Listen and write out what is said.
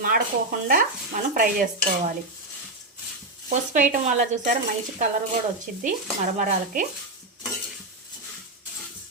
మాడుకోకుండా మనం ఫ్రై చేసుకోవాలి. పసుపు వేయటం వల్ల చూసారా మంచి కలర్ కూడా వచ్చింది మరమరాలకి.